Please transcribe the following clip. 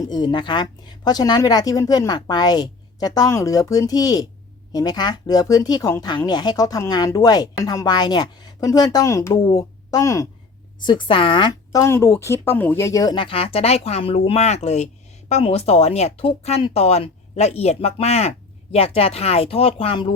อื่นๆนะคะ เพราะฉะนั้นเวลาที่เพื่อนๆหมักไป จะต้องเหลือพื้นที่เห็นไหมคะ เหลือพื้นที่ของถังเนี่ยให้เขาทำงานด้วยการทำไวน์เนี่ยเพื่อนๆต้องดูต้อง ศึกษาต้องดูคลิปป้าหมูเยอะๆนะคะ จะได้ความรู้มากเลยป้าหมูสอนเนี่ยทุกขั้นตอนละเอียดมากๆ อยากจะถ่ายทอดความรู้